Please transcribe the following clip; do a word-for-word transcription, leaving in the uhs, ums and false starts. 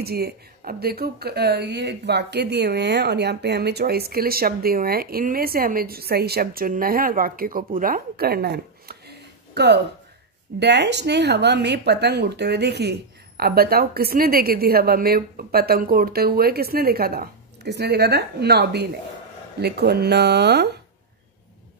लीजिए। अब देखो ये वाक्य दिए हुए हैं और यहाँ पे हमें चॉइस के लिए शब्द दिए हुए हैं, इनमें से हमें सही शब्द चुनना है और वाक्य को पूरा करना है। क डैश ने हवा में पतंग उड़ते हुए देखी। अब बताओ किसने देखी थी हवा में पतंग को उड़ते हुए, किसने देखा था? किसने देखा था? नौबी ने। लिखो न।